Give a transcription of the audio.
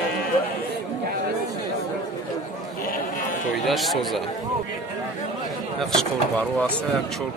Фоидаш соза. Як қишқор баро аст, як чор.